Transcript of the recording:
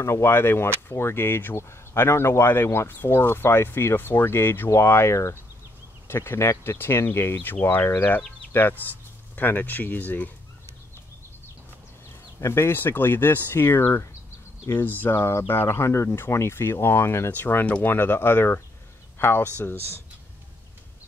Know why they want 4 gauge. I don't know why they want 4 or 5 feet of 4 gauge wire to connect to 10 gauge wire. That's kind of cheesy. And basically this here is about 120 feet long, and it's run to one of the other houses.